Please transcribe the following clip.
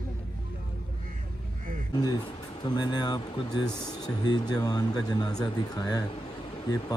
जी, तो मैंने आपको जिस शहीद जवान का जनाजा दिखाया है, ये।